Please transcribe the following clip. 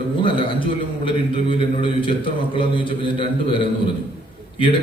3 അല്ല 5 കൊല്ലം മുമ്പുള്ളൊരു ഇന്റർവ്യൂവിൽ എന്നോട് ചോദിച്ചു എത്ര മക്കളാന്ന് ചോദിച്ചപ്പോൾ ഞാൻ 2 പേരാന്ന് പറഞ്ഞു. ഈയിടെ.